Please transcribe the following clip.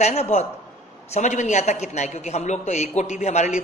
है ना, बहुत समझ में नहीं आता कितना है, क्योंकि हम लोग तो 1 कोटि भी हमारे लिए।